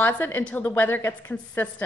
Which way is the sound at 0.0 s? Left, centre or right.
Left.